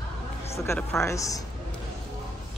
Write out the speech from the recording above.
Let's look at the price.